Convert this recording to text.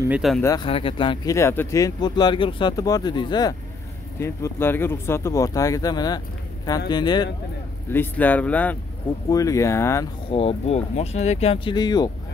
Metanda harakatlanib kelyapti. Tent botlarga ruxsati bor dedingiz, a? Tent botlarga ruxsati bor. Tagida mana konteyner listlar bilan qo'yib qo'yilgan. Xo'p, bo'ldi. Mashinada kamchilik yo'q.